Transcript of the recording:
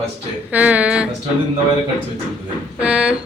First வந்து இந்த வயரை கடிச்சு வச்சிருந்தது.